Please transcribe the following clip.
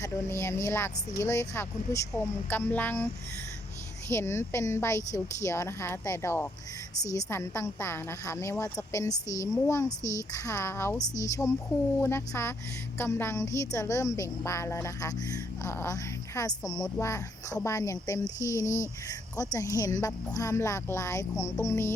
คาโดเนียมีหลากสีเลยค่ะ คุณผู้ชมกำลัง เห็นเป็นใบเขียวๆนะคะ แต่ดอกสีสันต่างๆนะคะ ไม่ว่าจะเป็นสีม่วง สีขาว สีชมพูนะคะกำลังที่จะเริ่มเบ่งบานแล้วนะคะ ถ้าสมมุติว่าเขาบานอย่างเต็มที่นี่ก็จะเห็นแบบความหลากหลายของตรงนี้